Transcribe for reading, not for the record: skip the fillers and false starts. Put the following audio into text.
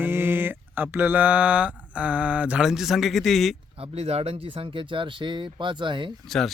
आणि आपल्याला झाडांची संख्या किती ही? आपली झाडांची संख्या 405 आहे. 400.